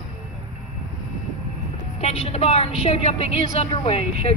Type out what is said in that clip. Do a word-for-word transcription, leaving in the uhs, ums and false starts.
Attention in the barn, show jumping is underway. Show